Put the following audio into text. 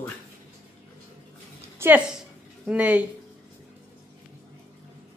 Chess. Nee.